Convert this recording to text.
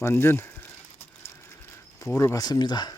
완전 보호를 받습니다.